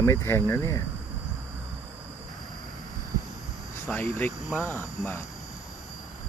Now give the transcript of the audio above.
ไม่แทงนะเนี่ย ไซส์เล็กมากมาก